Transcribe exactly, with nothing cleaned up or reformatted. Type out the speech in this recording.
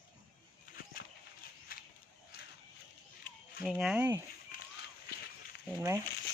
นี่ไง เห็นไหม